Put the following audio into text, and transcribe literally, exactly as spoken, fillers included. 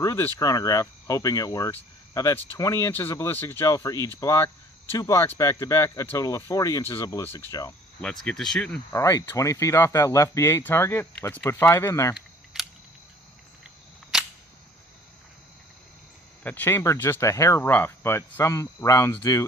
Through this chronograph, hoping it works. Now that's twenty inches of ballistics gel for each block, two blocks back to back, a total of forty inches of ballistics gel. Let's get to shooting. All right, twenty feet off that left B eight target. Let's put five in there. That chamber just a hair rough, but some rounds do.